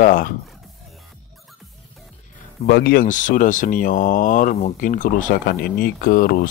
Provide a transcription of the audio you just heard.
Bagi yang sudah senior, mungkin kerusakan ini kerusakan.